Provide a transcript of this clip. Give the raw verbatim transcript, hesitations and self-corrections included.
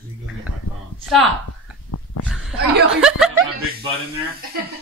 Let me go get my phone. Stop. Are you My big butt in there?